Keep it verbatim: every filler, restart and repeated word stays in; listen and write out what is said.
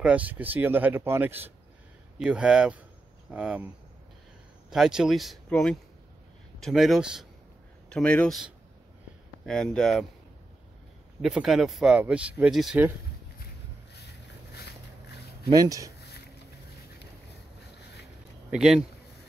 Cress, you can see on the hydroponics, you have um, Thai chilies growing, tomatoes, tomatoes, and uh, different kind of uh, veg veggies here. Mint, again.